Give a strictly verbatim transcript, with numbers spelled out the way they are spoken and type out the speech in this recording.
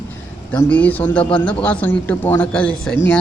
தம்பி சொந்த பந்த பாசம் விட்டு போன கதை. சன்னியா.